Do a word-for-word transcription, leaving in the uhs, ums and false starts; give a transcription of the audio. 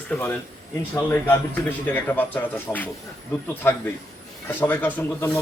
পারেন ইনশাল্লাহ এই গাভীর চেয়ে বেশি টাকা একটা বাচ্চা কাচ্চা সম্ভব, দুধ তো থাকবেই। সবাইকে অসংখ্য ধন্যবাদ।